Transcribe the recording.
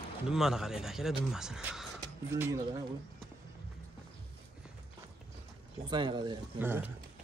Dumbani qaranglar, akalar, dumbasini. Uzunligini qarang, qo'y. 90 ga qarayapti.